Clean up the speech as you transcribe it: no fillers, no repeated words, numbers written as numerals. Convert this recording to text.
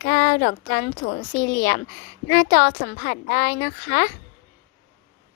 9 ดอกจัน 0 สี่เหลี่ยม หน้าจอสัมผัสได้นะคะ